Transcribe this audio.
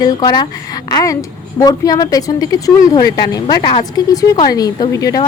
করা। অ্যান্ড বরফি আমার পেছন থেকে চুল ধরে টানে, বাট আজকে কিছুই করেনি। তো ভিডিওটা।